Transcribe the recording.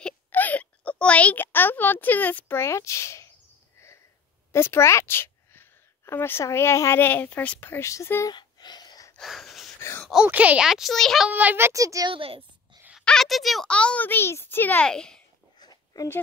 leg up onto this branch. This branch? I'm sorry, I had it in first person. Okay, actually, how am I meant to do this? I have to do all of these today. I'm just